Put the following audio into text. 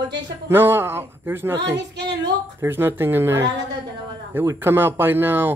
No, there's nothing. No, he's gonna look. There's nothing in there. Wala na daw, dalawa lang. It would come out by now.